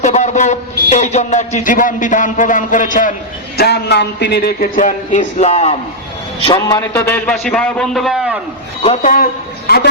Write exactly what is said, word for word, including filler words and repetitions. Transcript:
পারবো, এই জন্য একটি জীবন বিধান প্রদান করেছেন, যার নাম তিনি রেখেছেন ইসলাম। সম্মানিত দেশবাসী, ভাই বন্ধুগণ, গত।